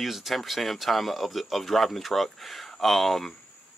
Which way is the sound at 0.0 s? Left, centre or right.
Centre.